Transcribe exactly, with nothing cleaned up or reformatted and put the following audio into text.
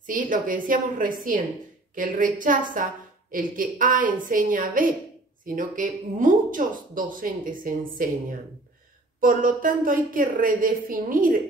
¿Sí? Lo que decíamos recién, que él rechaza el que A enseña a B, sino que muchos docentes enseñan. Por lo tanto, hay que redefinir.